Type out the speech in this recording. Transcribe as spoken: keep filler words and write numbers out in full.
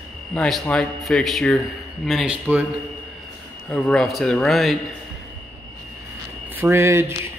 Nice light fixture, mini split over off to the right. Fridge.